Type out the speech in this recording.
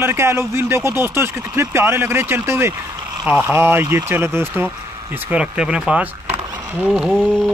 Colour के yellow wheel देखो दोस्तों, इसके कितने प्यारे लग रहे हैं चलते हुए। आहा ये चलो दोस्तों इसको रखते हैं अपने पास। ओहो।